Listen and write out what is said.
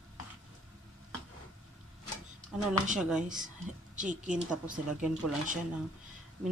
Ano lang siya guys, chicken, tapos nilagyan ko lang siya ng